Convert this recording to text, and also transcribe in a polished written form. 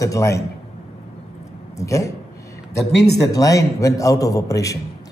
That line. Okay? That means that line went out of operation.